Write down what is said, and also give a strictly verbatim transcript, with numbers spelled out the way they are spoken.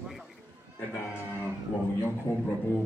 Ɛna wɔn yɔnko brɔbo.